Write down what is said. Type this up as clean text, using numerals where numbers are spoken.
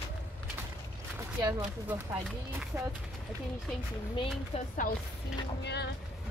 Aqui as nossas hortaliças. Aqui a gente tem pimenta, salsinha.